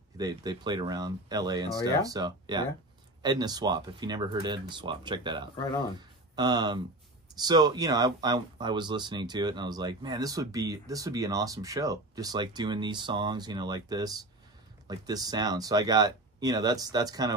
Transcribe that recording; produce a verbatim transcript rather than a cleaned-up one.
They they played around L A and stuff. Oh, yeah? So yeah. Yeah. Ednaswap. If you never heard Ednaswap, check that out. Right on. Um, so you know, I, I I was listening to it and I was like, man, this would be this would be an awesome show. Just like doing these songs, you know, like this, like this sound. So I got, you know, that's that's kind of.